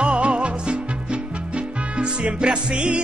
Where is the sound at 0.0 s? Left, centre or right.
Right.